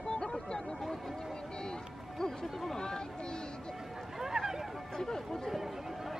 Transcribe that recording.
なんでシャトルマン。違うよ、こっちだよ。